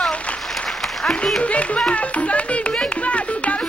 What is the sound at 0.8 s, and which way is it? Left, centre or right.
Applause, centre.